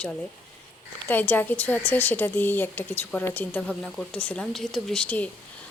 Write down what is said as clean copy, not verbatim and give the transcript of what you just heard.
চলে। তাই যা কিছু আছে সেটা দিয়েই একটা কিছু করার চিন্তা ভাবনা করতেছিলাম। যেহেতু বৃষ্টি